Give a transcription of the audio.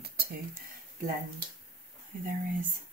To blend. So there is.